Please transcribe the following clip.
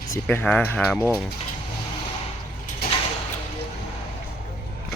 สิไปหา 5 โมง